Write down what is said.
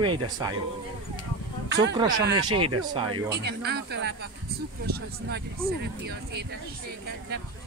Édesszájú. Cukrosan és édesszájúan. Igen, általában cukros az nagyon szereti az édességet, de.